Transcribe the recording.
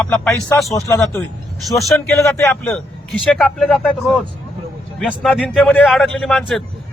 आपला पैसा शोषला जातोय, शोषण केलं जातंय, आपलं खिशे कापले जात आहेत रोज. व्यसनाधीनतेमध्ये अडकलेली माणसं आहेत.